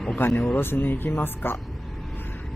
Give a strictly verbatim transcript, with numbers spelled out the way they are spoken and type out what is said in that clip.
お金を下ろしに行きますか。